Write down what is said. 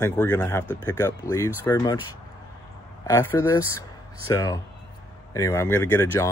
Think we're gonna have to pick up leaves very much after this. So anyway, I'm gonna get a John.